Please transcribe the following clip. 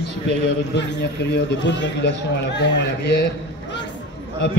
Supérieure, une bonne ligne inférieure, de bonnes angulations à l'avant, à l'arrière. Un peu.